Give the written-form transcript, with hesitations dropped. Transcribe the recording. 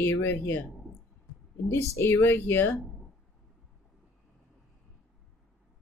Area here. In this area here,